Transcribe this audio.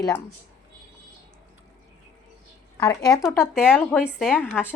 দিলাম। আর এতটা তেল হয়েছে হাঁসের।